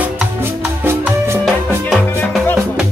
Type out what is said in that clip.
Esto quiere que ver un loco.